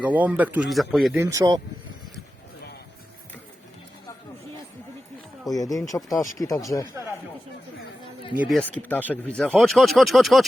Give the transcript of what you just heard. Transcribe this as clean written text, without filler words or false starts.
Gołąbek, tu już widzę pojedynczo. Pojedynczo ptaszki, także niebieski ptaszek widzę. Chodź, chodź, chodź, chodź, chodź.